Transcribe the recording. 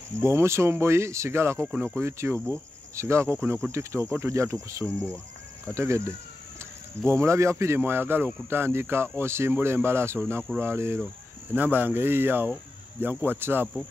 Gwe omusumbuyi, sigalako kuno ku YouTube, sigalako kuno ku TikTok, tujja tukusumbuwa. Kategedde. Gwe omulabi wa firimu ayagala okutandika osimbula embalaasi olunaku lwaleero, enamba yange yiiyaawo, jangu ku WhatsApp.